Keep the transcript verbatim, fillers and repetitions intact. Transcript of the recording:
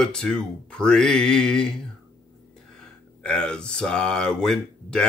To pray. As I went down.